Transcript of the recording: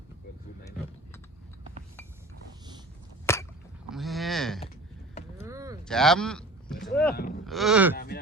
เปิดสูตรไหน แม่ แจม เออ